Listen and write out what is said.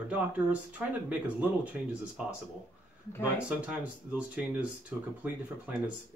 Doctors, trying to make as little changes as possible. Okay. But sometimes those changes to a complete different plan is